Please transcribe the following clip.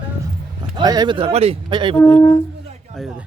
Ai, ai, betul, wadi. Ai, ai, betul. Ai, betul.